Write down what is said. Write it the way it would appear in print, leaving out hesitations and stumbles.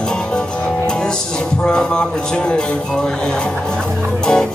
This is a prime opportunity for you.